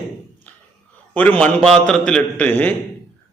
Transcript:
ഒരു മൺപാത്രത്തിലിട്ട്.